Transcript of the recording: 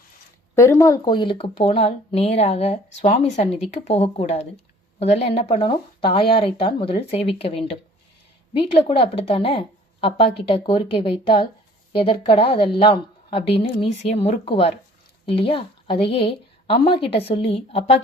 பெருமாள் கோயிலுக்கு போனால் நேராக சுவாமி சந்நிதிக்கு போகக்கூடாது. முதல்ல என்ன பண்ணணும்? தாயாரைத்தான் முதலில் சேவிக்க வேண்டும். வீட்டில் கூட அப்படித்தானே? அப்பா கிட்ட கோரிக்கை வைத்தால் எதற்கடா அதெல்லாம் அப்படின்னு மீசியை முறுக்குவார் இல்லையா? அதையே அம்மா கிட்ட சொல்லி அப்பா.